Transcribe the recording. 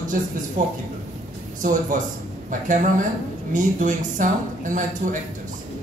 Just with four people. So it was my cameraman, me doing sound, and my two actors.